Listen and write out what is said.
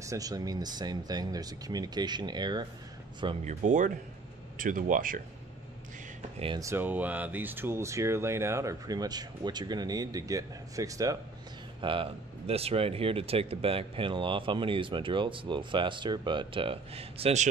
Essentially mean the same thing. There's a communication error from your board to the washer. And so these tools here laid out are pretty much what you're going to need to get fixed up. This right here to take the back panel off. I'm going to use my drill. It's a little faster, but essentially